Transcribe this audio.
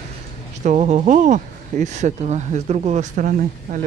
Что ого-го, из этого, из другого стороны.